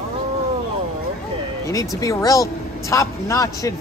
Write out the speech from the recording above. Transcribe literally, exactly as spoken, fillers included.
Oh, okay. You need to be real top-notch.